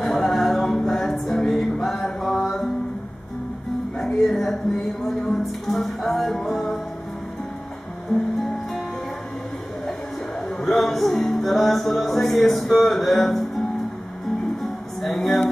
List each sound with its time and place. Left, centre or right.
0.0 s music: centre
4.2 s speech: centre
8.1 s music: centre
10.6 s music: centre
14.6 s music: centre